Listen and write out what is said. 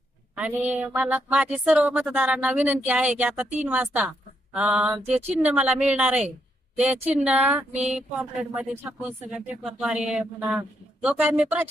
आणि मला माझी सर्व मतदारांना विनंती आहे की आता 3 वाजता जे चिन्ह मला मिळणार आहे ते चिन्ह मी पॉम्पलेट मध्ये छापून सगळ्या पेपरद्वारे म्हणा, जो काय मी प्रचार.